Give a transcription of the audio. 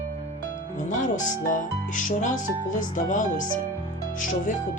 Вона росла, і щоразу, коли здавалося, що виходу